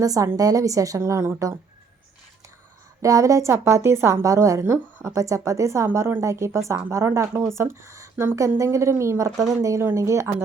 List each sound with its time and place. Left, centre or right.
0.0 s a woman's voice: right
3.0 s a woman's voice: right